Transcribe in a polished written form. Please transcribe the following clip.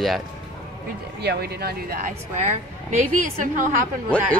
That. Yeah, we did not do that, I swear. Maybe it somehow happened when I